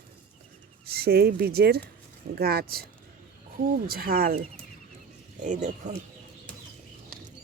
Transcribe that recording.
সেই বীজের গাছ, খুব ঝাল। এই দেখুন।